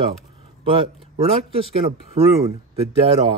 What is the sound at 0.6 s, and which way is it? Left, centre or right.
Speech, centre.